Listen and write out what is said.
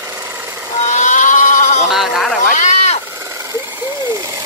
Wow, đã rồi quá.